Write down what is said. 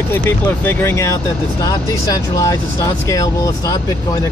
People are figuring out that it's not decentralized, it's not scalable, it's not Bitcoin. They're